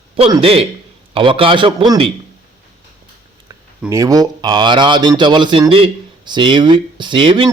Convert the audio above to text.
పొందే అవకాశం ఉంది. నీవు ఆరాధించవలసింది, సేవించవలసింది.